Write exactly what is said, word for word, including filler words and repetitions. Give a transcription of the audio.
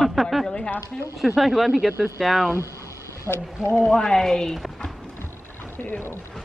Do I really have to? She's like, let me get this down. Good boy. Two.